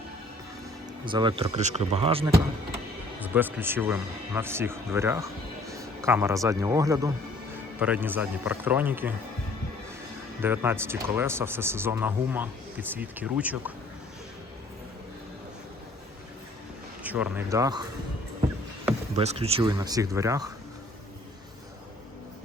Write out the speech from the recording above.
З електрокришкою багажника, з безключовим на всіх дверях, камера заднього огляду, передні, задні парктроніки, 19 колеса, всесезонна гума, підсвітки ручок, чорний дах, безключовий на всіх дверях.